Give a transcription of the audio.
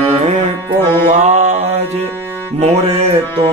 को आज मोरे।